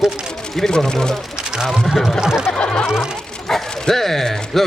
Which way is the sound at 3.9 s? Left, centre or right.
Centre.